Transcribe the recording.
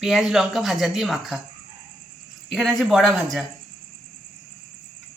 পেঁয়াজ লঙ্কা ভাজা দিয়ে মাখা। এখানে আছে বড়া ভাজা।